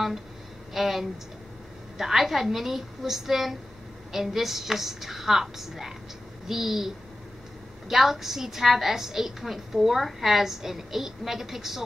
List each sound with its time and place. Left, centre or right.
0.7 s a woman's voice: centre
7.9 s a woman's voice: centre